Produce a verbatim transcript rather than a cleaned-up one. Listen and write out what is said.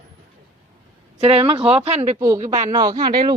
แสดงมาขอพันธุ์ไปปลูกอยู่บ้านนอกเฮาได้ลุง